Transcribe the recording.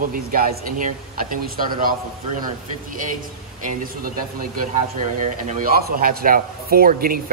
These guys in here. I think we started off with 350 eggs, and this was a definitely good hatch rate right here. And then we also hatched out 4 guinea.